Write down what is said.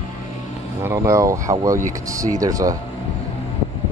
I don't know how well you can see, there's a